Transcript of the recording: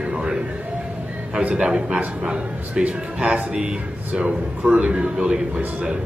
Already. Having said that, we have a massive amount of space for capacity. So currently we've been building in places that have